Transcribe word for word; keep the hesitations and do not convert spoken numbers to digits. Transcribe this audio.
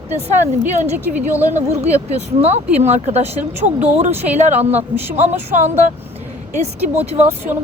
De sen bir önceki videolarına vurgu yapıyorsun. Ne yapayım arkadaşlarım? Çok doğru şeyler anlatmışım ama şu anda eski motivasyonum.